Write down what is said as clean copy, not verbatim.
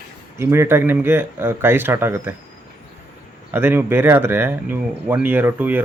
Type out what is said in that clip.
ಇಮಿಡಿಯೇಟಾಗಿ ನಿಮಗೆ ಕಾಯಿ ಸ್ಟಾರ್ಟ್ ಆಗುತ್ತೆ. ಅದೇ ನೀವು ಬೇರೆ ಆದರೆ ನೀವು 1 ಇಯರು, 2 ಇಯರ್.